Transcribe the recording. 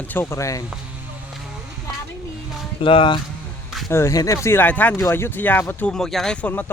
โชกแรง เหรอ เออเห็น FC หลายท่านอยู่อยุธยาปทุมบอกอยากให้ฝนมาตก